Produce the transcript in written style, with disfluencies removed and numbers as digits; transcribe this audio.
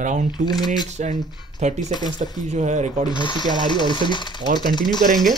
Around 2 minutes and 30 seconds तक की जो है रिकॉर्डिंग हो चुकी है हमारी, और इसे भी और कंटिन्यू करेंगे।